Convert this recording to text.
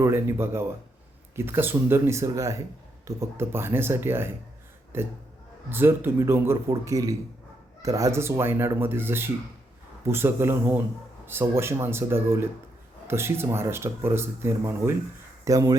डोळ्यांनी बघावा. इतका सुंदर निसर्ग आहे, तो फक्त पाहण्यासाठी आहे. त्या जर तुम्ही डोंगरफोड केली तर आजच वायनाडमध्ये जशी भूस्खलन होऊन 125 माणसं दगावलेत, तशीच महाराष्ट्रात परिस्थिती निर्माण होईल. त्यामुळे.